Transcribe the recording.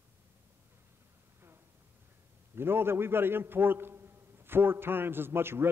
You know that we've got to import 4 times as much red